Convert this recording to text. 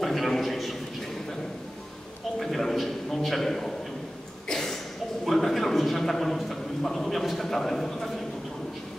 Perché la luce è insufficiente, o perché la luce non c'è proprio, oppure perché la luce c'è antagonista, quindi quando dobbiamo scattare delle fotografie contro luce.